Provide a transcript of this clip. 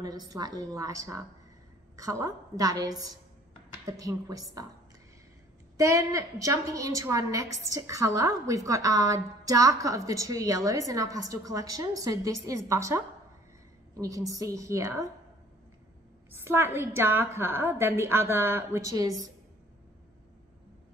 A slightly lighter color, that is the Pink Whisper. Then jumping into our next color, we've got our darker of the two yellows in our pastel collection. So this is Butter, and you can see here, slightly darker than the other, which is